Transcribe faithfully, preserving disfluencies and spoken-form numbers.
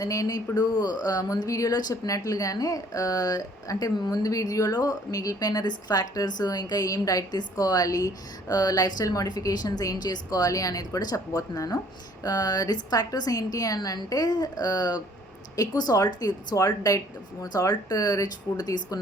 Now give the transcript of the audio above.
నేను ఇప్పుడు ఆ, ముందు వీడియోలో చెప్పినట్లుగానే, ఆ, అంటే ముందు వీడియోలో మిగిలిపోయిన రిస్క్ ఫ్యాక్టర్స్, ఇంకా ఏం డైట్ తీసుకోవాలి, life style modifications ఏం చేసుకోవాలి అనేది కూడా చెప్పబోతున్నాను. రిస్క్ ఫ్యాక్టర్స్ ఏంటి అని అంటే, ఆ, ఎక్కువ salt salt diet, salt rich food తీసుకున్న.